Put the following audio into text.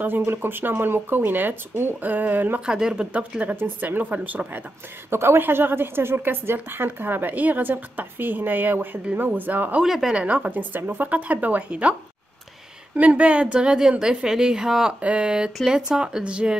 غادي نقول لكم شنو هما المكونات والمقادير بالضبط اللي غادي نستعملوا في هذا المشروب هذا. donc أول حاجة غادي نحتاجوا الكاس ديال الطحان الكهربائي، غادي نقطع فيه هنايا واحد الموزه اولا بنانه، غادي نستعملوا فقط حبه واحدة. من بعد غادي نضيف عليها 3 ديال.